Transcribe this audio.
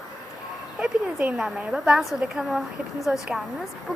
Hepinize yeniden merhaba. Ben Sude, kanalıma hepiniz hoş geldiniz.